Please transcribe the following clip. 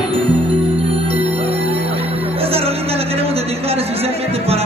Esta rolita la queremos dedicar especialmente para